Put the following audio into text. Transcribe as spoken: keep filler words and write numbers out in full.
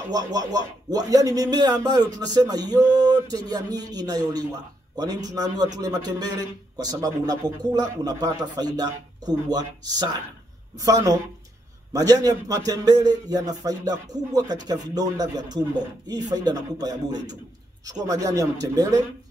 wa, wa, wa, wa, yani mimea ambayo tunasema yote jamii inayoliwa. Kwa nini tunaambiwa tule matembele? Kwa sababu unapokula unapata faida kubwa sana. Mfano, majani ya matembele yana faida kubwa katika vidonda vya tumbo. Hii faida nakupa ya bure tu. Chukua majani ya mtembele.